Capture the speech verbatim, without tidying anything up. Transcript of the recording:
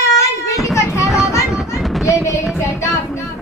बिल्ली का ठहरावन, ये मेरी चेतावनी।